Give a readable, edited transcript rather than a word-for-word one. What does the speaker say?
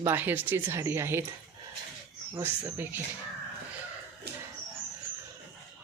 बाहेरची झाडी आहेत मस्तपैकी.